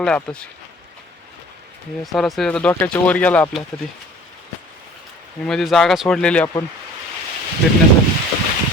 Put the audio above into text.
आता हे सरासरी आता डोक्याच्या वर गेला आपल्या तरी. हे मध्ये जागा सोडलेली आपण फिरण्यासाठी.